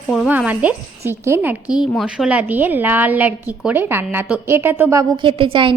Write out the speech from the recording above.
করবো আমাদের চিকেন আর কি মশলা দিয়ে লাল আর কি করে রান্না। তো এটা তো বাবু খেতে চায়।